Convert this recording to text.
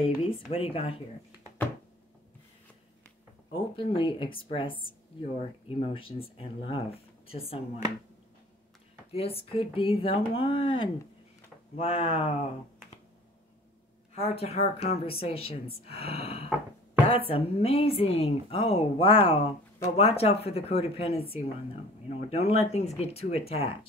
Babies, what do you got here? Openly express your emotions and love to someone. This could be the one. Wow. Heart-to-heart conversations. That's amazing. Oh, wow. But watch out for the codependency one, though. You know, don't let things get too attached.